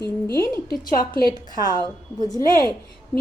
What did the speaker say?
3 দিন একটু চকলেট খাও, বুঝলে?